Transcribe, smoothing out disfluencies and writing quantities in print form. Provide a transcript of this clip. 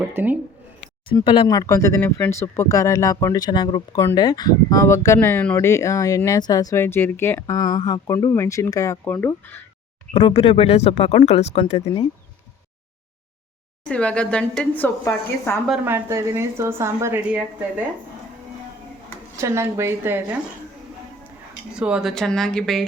ಬರ್ತೀನಿ. ಸಿಂಪಲಾಗಿ ಮಾಡ್ಕೊತಿದ್ದೀನಿ ಫ್ರೆಂಡ್ಸ್. ಉಪ್ಪು ಖಾರ ಎಲ್ಲ ಹಾಕ್ಕೊಂಡು ಚೆನ್ನಾಗಿ ರುಬ್ಕೊಂಡೆ. ಒಗ್ಗರಣೆ ನೋಡಿ, ಎಣ್ಣೆ, ಸಾಸಿವೆ, ಜೀರಿಗೆ ಹಾಕ್ಕೊಂಡು, ಮೆಣಸಿನ್ಕಾಯಿ ಹಾಕ್ಕೊಂಡು, ರುಬ್ಬಿರೋ ಬೇಳೆ ಸೊಪ್ಪು ಹಾಕ್ಕೊಂಡು ಕಲಿಸ್ಕೊತಿದ್ದೀನಿ. ಇವಾಗ ದಂಟಿನ ಸೊಪ್ಪು ಹಾಕಿ ಸಾಂಬಾರು ಮಾಡ್ತಾಯಿದ್ದೀನಿ. ಸೊ ಸಾಂಬಾರು ರೆಡಿ ಆಗ್ತಾಯಿದೆ, ಚೆನ್ನಾಗಿ ಬೇಯ್ತಾ ಇದೆ. ಸೊ ಅದು ಚೆನ್ನಾಗಿ.